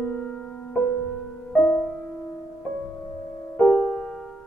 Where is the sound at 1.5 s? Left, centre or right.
Centre.